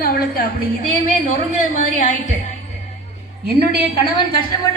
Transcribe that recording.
அவளுக்கு அப்படி இதயமே நொறுங்குற மாதிரி ஆயிட்டு, என்னுடைய கணவன் கஷ்டப்பட்டு.